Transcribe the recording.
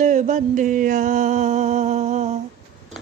बंदेआ।